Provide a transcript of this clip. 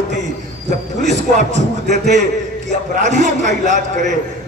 होती जब पुलिस को आप छूट देते कि अपराधियों का इलाज करे।